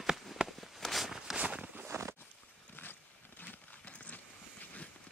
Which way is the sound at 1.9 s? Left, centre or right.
Right.